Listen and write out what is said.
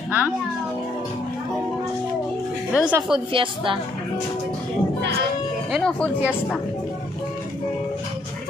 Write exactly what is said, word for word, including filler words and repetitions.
Ha? Doon sa Food Fiesta. Yun o, Food Fiesta.